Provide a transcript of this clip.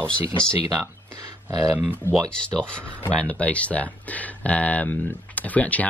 So you can see that white stuff around the base there. If we actually